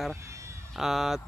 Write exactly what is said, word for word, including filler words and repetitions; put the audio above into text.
At